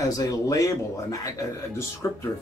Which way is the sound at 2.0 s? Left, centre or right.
Left.